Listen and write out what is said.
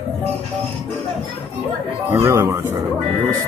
I really want to try to win this.